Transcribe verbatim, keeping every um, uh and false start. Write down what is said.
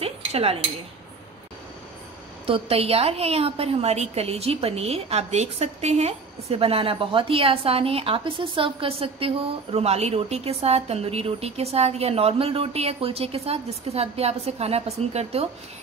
चला लेंगे। तो तैयार है यहाँ पर हमारी कलेजी पनीर। आप देख सकते हैं इसे बनाना बहुत ही आसान है। आप इसे सर्व कर सकते हो रुमाली रोटी के साथ, तंदूरी रोटी के साथ या नॉर्मल रोटी या कुलचे के साथ, जिसके साथ भी आप इसे खाना पसंद करते हो।